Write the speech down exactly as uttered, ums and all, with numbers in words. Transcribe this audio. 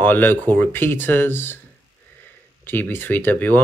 Our local repeaters, G B three W.